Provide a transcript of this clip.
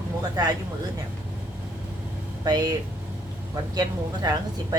หมูกระทะอยู่มื้ออื่นเนี่ย ไป ขอนแก่นหมูกระทะก็สิไป